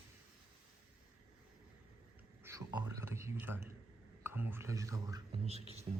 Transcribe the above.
Şu arkadaki güzel. Kamuflajı da var. 18 numara.